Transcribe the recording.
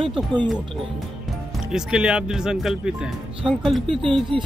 तो कोई वोट नहीं। इसके लिए आप दृढ़ संकल्पित हैं? संकल्पित है। इसी।